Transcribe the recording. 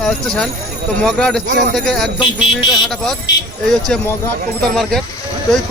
Station. তো Magrahat station থেকে একদম 2 মিনিটের হাঁটা পথ। এই হচ্ছে মগরাহাট কবুতর মার্কেট। তো এই